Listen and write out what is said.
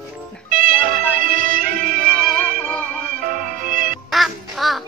Bapak.